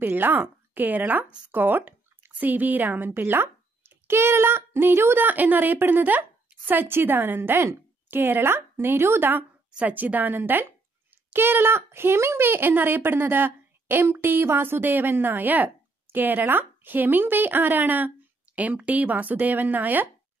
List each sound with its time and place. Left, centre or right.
0.0 s a woman's voice: right
9.7 s a woman's voice: right